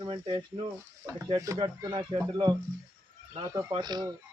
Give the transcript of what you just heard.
Instrumentation ఒక shed కట్టుకున్న షెడ్లో నాతో పాటు.